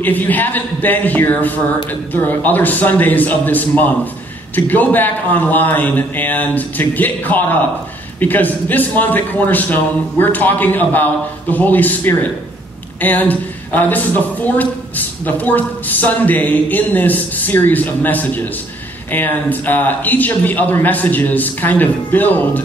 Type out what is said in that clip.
If you haven't been here for the other Sundays of this month, to go back online and to get caught up, because this month at Cornerstone, we're talking about the Holy Spirit. And this is the fourth Sunday in this series of messages. And each of the other messages kind of build